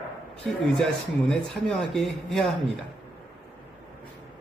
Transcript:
피의자 신문에 참여하게 해야 합니다.